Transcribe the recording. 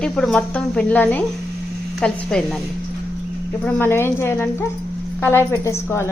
ఇప్పుడు మొత్తం పిండిలోనే కలిసిపోయిందండి. ఇప్పుడు మనం ఏం చేయాలంటే కళాయి పెట్టేసుకోవాలి.